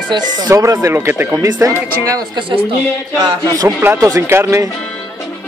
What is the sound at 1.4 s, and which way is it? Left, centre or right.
Speech, right.